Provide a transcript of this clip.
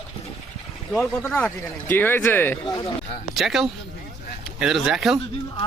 জল কতটা আছে এখানে? কি হয়েছে? Jackal? Is it a jackal?